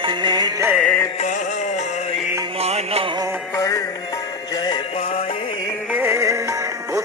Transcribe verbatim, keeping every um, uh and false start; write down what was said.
ने जय पाई मानव पर जय पाएंगे।